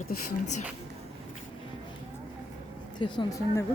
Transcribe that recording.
До сонця. Те сонце не.